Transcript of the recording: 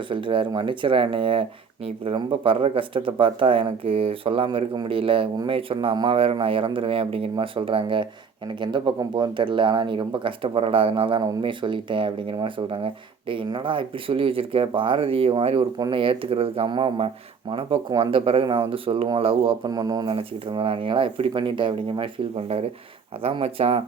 சொல்கிறாரு, மன்னிச்சிடா என்னைய, நீ இப்படி ரொம்ப படுற கஷ்டத்தை பார்த்தா எனக்கு சொல்லாமல் இருக்க முடியல, உண்மையை சொன்னால் அம்மா வேறு நான் இறந்துருவேன் அப்படிங்கிற மாதிரி சொல்கிறாங்க, எனக்கு எந்த பக்கம் போகணும்னு தெரில, ஆனால் நீ ரொம்ப கஷ்டப்படுறடா, அதனால தான் நான் உண்மையை சொல்லிட்டேன் அப்படிங்கிற மாதிரி சொல்கிறாங்க. டேய் என்னடா இப்படி சொல்லி வச்சுருக்க, பாரதியை மாதிரி ஒரு பொண்ணை ஏற்றுக்கிறதுக்கு அம்மா மனப்பக்குவம் வந்த பிறகு நான் வந்து சொல்லுவோம், லவ் ஓப்பன் பண்ணுவோம்னு நினச்சிக்கிட்டு இருந்தேன், நான் நீ என்னடா இப்படி பண்ணிட்ட அப்படிங்கிற மாதிரி ஃபீல் பண்ணுறாரு. அதான் மச்சான்.